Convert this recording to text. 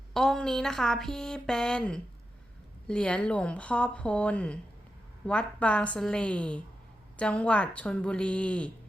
องค์นี้นะคะพี่เป็น เหรียญหลวงพ่อพล วัดบางเสร่ จังหวัดชลบุรี